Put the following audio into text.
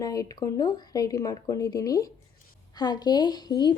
ಇಟ್ಕೊಂಡು ರೆಡಿ ಮಾಡ್ಕೊಂಡಿದ್ದೀನಿ. ಹಾಗೆ ಈ.